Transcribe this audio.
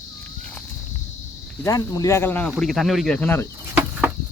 இதான் முள்ளிவாய்க்கால் நாங்கள் குடிக்க தண்ணி குடிக்கிற கிணறு.